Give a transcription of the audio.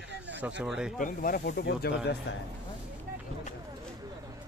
सबसे बड़े तुम्हारा फोटो बहुत जबरदस्त है।